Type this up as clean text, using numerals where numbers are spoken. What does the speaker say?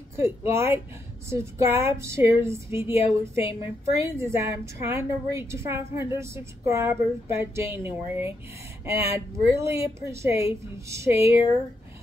Click like, subscribe, share this video with family and friends as I am trying to reach 500 subscribers by January. And I'd really appreciate if you share.